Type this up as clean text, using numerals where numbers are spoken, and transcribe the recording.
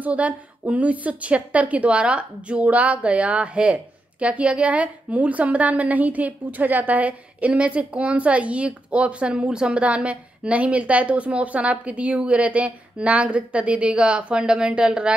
संशोधन 1976 के द्वारा जोड़ा गया है। क्या किया गया है? मूल संविधान में नहीं थे। पूछा जाता है इनमें से कौन सा ये ऑप्शन मूल संविधान में नहीं मिलता है, तो उसमें ऑप्शन आपके दिए हुए रहते हैं, नागरिकता दे देगा, फंडामेंटल।